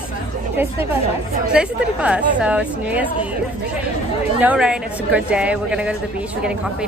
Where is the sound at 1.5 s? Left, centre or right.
Centre.